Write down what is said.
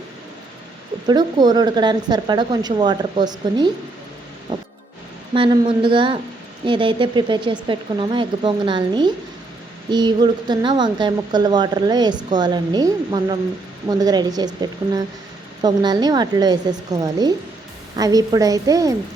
ఇప్పుడు కూర ఉడకడానికి సరిపడా కొంచెం వాటర్ పోసుకుని మనం ముందుగా ఏదైతే ప్రిపేర్ చేసి పెట్టుకున్నామో ఎగ్ పొంగనాల్ని ఈ ఉడుకుతున్న వంకాయ ముక్కల వాటర్లో వేసుకోవాలండి. మనం ముందుగా రెడీ చేసి పెట్టుకున్న పొంగనాల్ని వాటిలో వేసేసుకోవాలి. అవి ఇప్పుడైతే.